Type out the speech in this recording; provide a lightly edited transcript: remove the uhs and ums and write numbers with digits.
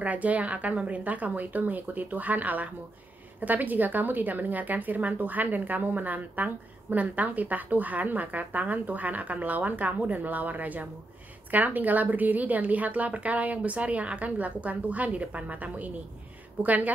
Raja yang akan memerintah kamu itu mengikuti Tuhan Allahmu. Tetapi jika kamu tidak mendengarkan firman Tuhan dan kamu menentang titah Tuhan, maka tangan Tuhan akan melawan kamu dan melawan rajamu. Sekarang tinggallah berdiri dan lihatlah perkara yang besar yang akan dilakukan Tuhan di depan matamu ini. Bukankah